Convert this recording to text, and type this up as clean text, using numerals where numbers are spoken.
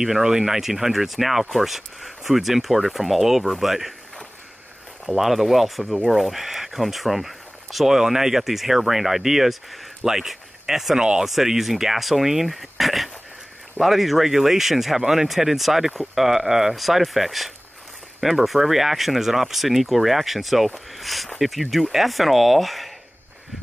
Even early 1900s. Now, of course, food's imported from all over, but a lot of the wealth of the world comes from soil. And now you got these harebrained ideas like ethanol instead of using gasoline. A lot of these regulations have unintended side effects. Remember, for every action, there's an opposite and equal reaction. So if you do ethanol,